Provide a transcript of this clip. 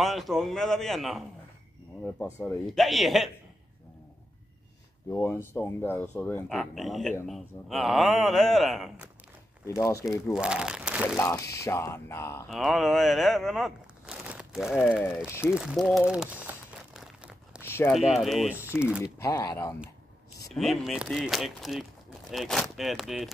En stång mellan benen. Ja, det passar dig. Nej! Du har en stång där och så har du en till mellan benen. Så att. Ja, det är det. Idag ska vi prova glasarna. Ja, vad är det för något? Det är cheese balls, cheddar och syrlig päron. Limited X X Edit.